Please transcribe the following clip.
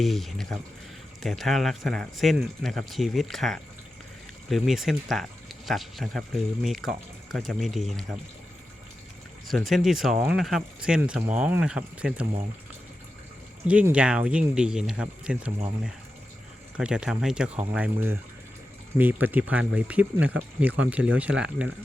ดีนะครับ แต่ถ้าลักษณะเส้นนะครับชีวิตขาด หรือมีเส้นตัดนะครับ หรือมีเกาะก็จะไม่ดีนะครับ ส่วนเส้นที่2นะครับ เส้นสมองนะครับ เส้นสมอง ยิ่งยาวยิ่งดีนะครับ เส้นสมองเนี่ย ก็จะทำให้เจ้าของลายมือ มีปฏิภาณไหวพริบนะครับ มีความเฉลียวฉลาดเนี่ย